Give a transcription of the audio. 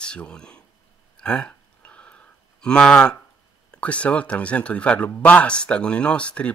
Eh? Ma questa volta mi sento di farlo. Basta con i nostri